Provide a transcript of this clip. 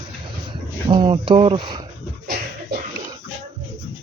О, торф.